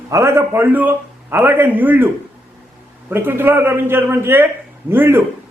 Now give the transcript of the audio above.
అలాగే పళ్ళు, అలాగే నీళ్లు, ప్రకృతిలో లభించేటువంటి నీళ్లు.